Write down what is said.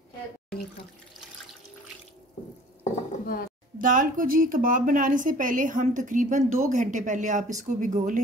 दाल को जी कबाब बनाने से पहले हम तकरीबन 2 घंटे पहले आप इसको भिगो लें।